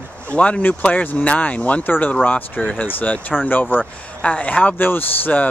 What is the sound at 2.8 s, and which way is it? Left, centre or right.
Speech, left.